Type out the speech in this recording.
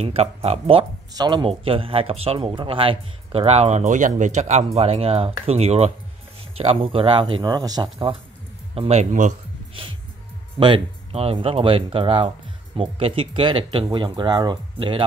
Những cặp Bose 601 chơi hai cặp 601 rất là hay. Crown là nổi danh về chất âm và đang thương hiệu rồi. Chất âm của Crown thì nó rất là sạch các bác, nó mềm mượt, bền, nó rất là bền. Crown một cái thiết kế đặc trưng của dòng Crown rồi, để đâu.